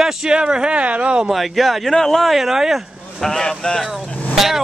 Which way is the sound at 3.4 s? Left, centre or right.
Centre.